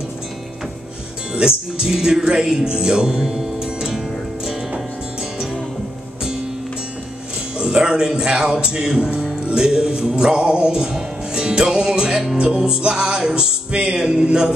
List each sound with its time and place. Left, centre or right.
1.3 s speech: right
7.5 s music: right